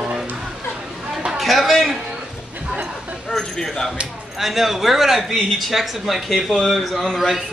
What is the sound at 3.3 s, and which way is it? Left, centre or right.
Speech, centre.